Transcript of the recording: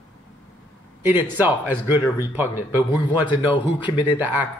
in itself as good or repugnant, but we want to know who committed the act.